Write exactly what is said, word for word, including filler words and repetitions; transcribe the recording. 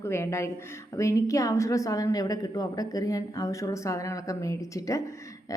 വേണ്ടായിരിക്കും. അപ്പോൾ എനിക്ക് ആവശ്യമുള്ള സാധനങ്ങൾ എവിടെ കിട്ടുമോ അവിടെ കയറി ഞാൻ ആവശ്യമുള്ള സാധനങ്ങളൊക്കെ മേടിച്ചിട്ട്.